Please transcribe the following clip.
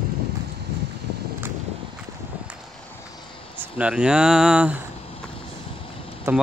Sebenarnya.